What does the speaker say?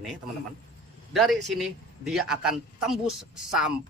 Ini teman-teman. Dari sini dia akan tembus sampai.